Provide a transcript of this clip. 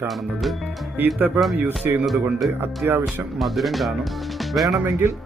കാണുന്നത്. ഈത്തപ്പഴം യൂസ് ചെയ്യുന്നത് കൊണ്ട് അത്യാവശ്യം മധുരം കാണും. വേണമെങ്കിൽ